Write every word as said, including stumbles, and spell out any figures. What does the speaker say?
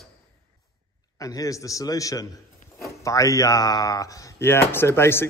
And here's the solution. Fire. Yeah, so basically,